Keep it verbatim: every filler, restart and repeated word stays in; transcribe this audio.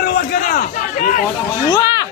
Huwag ka na! Wah!